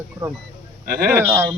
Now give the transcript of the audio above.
Corona. হ্যাঁ। আর।